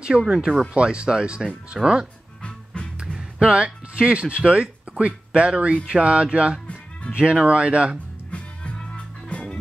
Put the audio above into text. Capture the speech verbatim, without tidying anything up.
Children to replace those things, all right? All right, cheers from Steve. A quick battery charger, generator,